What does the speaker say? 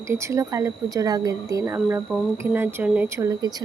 এটা ছিল কালী পুজোর আগের দিন। আমরা বোম কেনার জন্য চলে গেছিলাম।